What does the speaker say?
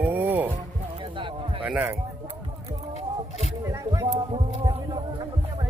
ปลานาง